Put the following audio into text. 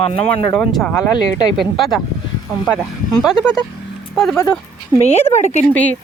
అన్నం వండడం చాలా లేట్ అయిపోయింది. పద పద పద పద పద పద మీద పడికింపి.